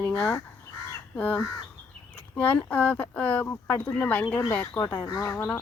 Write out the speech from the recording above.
ഞാൻ പഠിത്തത്തിന് ഭയങ്കര ബാക്കോട്ടായിരുന്നു. അങ്ങനെ.